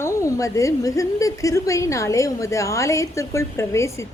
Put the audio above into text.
உமது மிகுந்த கிருபையினாலே உமது ஆலயத்திற்குள் பிரவேசித்து.